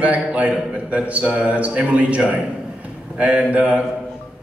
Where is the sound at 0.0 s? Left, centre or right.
Right.